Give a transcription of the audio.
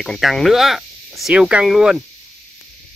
Còn căng nữa, siêu căng luôn.